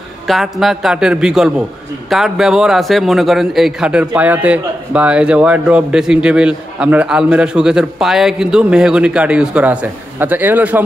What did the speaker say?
কাঠ না কাঠের বিকল্প, কাঠ ব্যবহার আছে মনে করেন এই খাটের পায়াতে বা এই যে wardrobe, dressing table, আপনার আলমিরা, শোকেসের পায়ায় কিন্তু মেহগনি কাঠ ইউজ করা আছে। আচ্ছা, এ হলো।